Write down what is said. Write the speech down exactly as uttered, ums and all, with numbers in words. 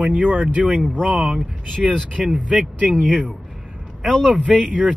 When you are doing wrong, she is convicting you. Elevate your